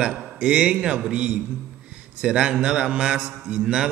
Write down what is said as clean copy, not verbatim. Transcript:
En abril serán nada más y nada